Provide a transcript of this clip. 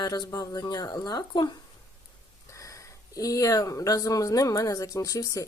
Розбавлення лаку. І разом з ним в мене закінчився.